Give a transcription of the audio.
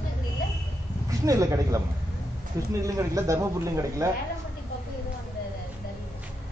கிருஷ்ணகிரியில் கிடைக்கலம்மா. கிருஷ்ணகிரிலையும் கிடைக்கல, தருமபுரிலையும் கிடைக்கல.